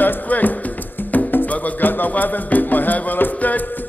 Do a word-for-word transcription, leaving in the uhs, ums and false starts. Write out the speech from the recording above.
Quick. But I got my wife and beat my head with a stick.